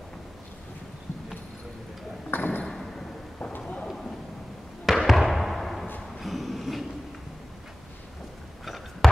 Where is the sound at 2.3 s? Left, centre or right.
Left.